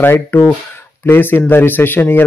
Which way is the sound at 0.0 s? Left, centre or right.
Left.